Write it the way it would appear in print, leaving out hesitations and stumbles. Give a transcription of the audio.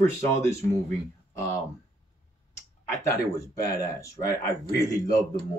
First saw this movie, I thought it was badass, right? I really loved the movie.